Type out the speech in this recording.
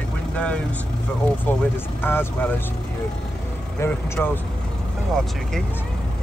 Windows for all four windows, as well as your mirror controls. There are two keys.